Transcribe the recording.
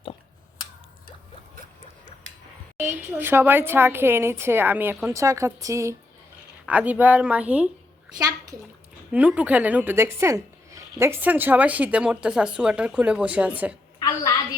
সবাই চা খেয়ে নিচ্ছে, আমি এখন চা খাচ্ছি। আদিবার মাহি নুটু খেলে, নুটু দেখছেন দেখছেন সবাই শীতে মরতেছে আর সোয়েটার খুলে বসে আছে। আল্লাহ।